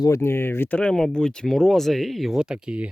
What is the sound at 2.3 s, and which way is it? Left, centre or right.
Speech, centre.